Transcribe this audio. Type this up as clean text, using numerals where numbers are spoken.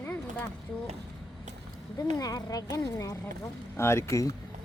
എന്താ ഇത് നരകം നരകം. ആർക്ക്?